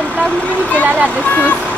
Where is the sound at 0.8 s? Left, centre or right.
Right.